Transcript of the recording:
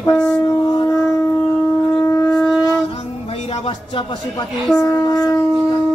भैरवश्च Pashupati सर्वशक्ति।